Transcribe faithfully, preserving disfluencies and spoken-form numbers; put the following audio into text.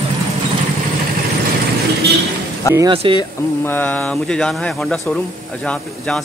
यहाँ से मुझे जाना है होंडा शोरूम, जहाँ पे जहाँ।